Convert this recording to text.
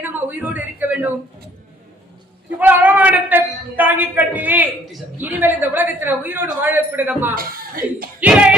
நம்ம உயிரோடு இருக்க வேண்டும்? இவ்வளவு அவமானத்தை தாங்கி கட்டி இனிமேல் இந்த உலகத்துல உயிரோடு வாழக்கூடாதம்மா. இதை.